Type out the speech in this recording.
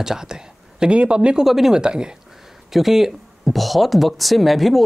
चाहते हैं, लेकिन ये पब्लिक को कभी नहीं बताएंगे, क्योंकि बहुत वक्त से मैं भी बोल।